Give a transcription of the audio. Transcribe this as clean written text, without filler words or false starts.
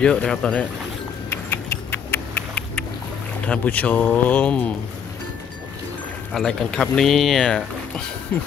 เยอะนะครับตอนนี้ ท่านผู้ชม อะไรกันครับเนี่ย